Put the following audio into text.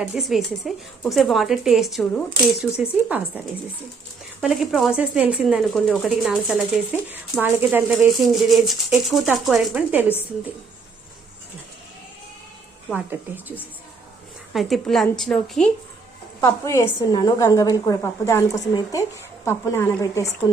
Cut చేసి వేసేసి ఒకసారి వాటర్ టేస్ట్ చూడు, టేస్ట్ చూసేసి పాస్తా వేసేసి. వాళ్ళకి ప్రాసెస్ తెలిసింది అనుకోండి, ఒకటికి నాలుగు సార్లు చేస్తే వాళ్ళకి దాంట్లో వేసే ఇంగ్రీడియంట్స్ ఎక్కువ తక్కువ అనేటువంటి తెలుస్తుంది. వాటర్ టేస్ట్ చూసేసి. అయితే ఇప్పుడు లంచ్లోకి పప్పు చేస్తున్నాను, గంగవెల్లి కూర పప్పు. దానికోసం అయితే పప్పు నానబెట్టేసుకున్నాను.